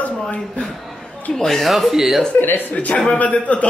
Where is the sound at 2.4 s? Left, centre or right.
Left.